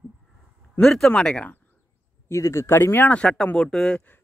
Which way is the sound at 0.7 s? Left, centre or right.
Centre.